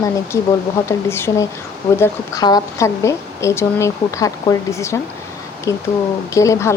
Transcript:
মানে কি বলবো, হঠাৎ ডিসিশনে ওয়েদার খুব খারাপ থাকবে, এই জন্যই হুটহাট করে ডিসিশন, কিন্তু গেলে ভালো।